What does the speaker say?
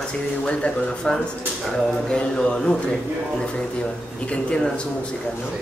Ida y vuelta con los fans, lo que él lo nutre, en definitiva, y que entiendan su música, ¿no?